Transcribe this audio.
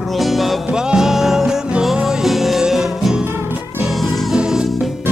Поваленное.